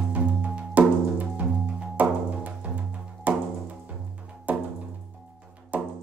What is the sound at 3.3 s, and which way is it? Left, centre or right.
Music, right.